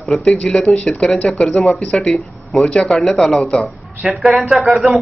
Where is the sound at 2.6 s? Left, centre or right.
Centre.